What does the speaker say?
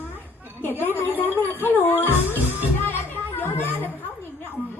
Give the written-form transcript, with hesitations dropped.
เก็บได้ไหมจ๊ะแม่ข้าหลวง ได้แล้วได้เยอะแยะเลยเขาหญิงเนี่ยโอ้โห